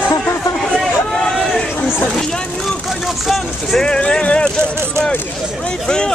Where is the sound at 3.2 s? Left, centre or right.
Centre.